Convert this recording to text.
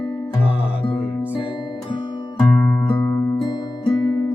하나, 둘, 셋, 넷.